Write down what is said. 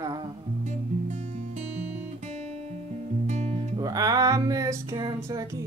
Well, I miss Kentucky.